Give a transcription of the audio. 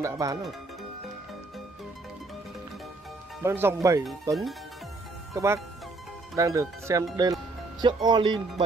Đã bán rồi. Dòng 7 tấn các bác đang được xem đây là chiếc Olin.